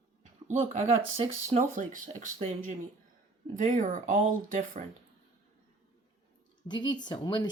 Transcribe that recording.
Look, I got six snowflakes, exclaimed Jimmy. They are all different. Дивіться, у мене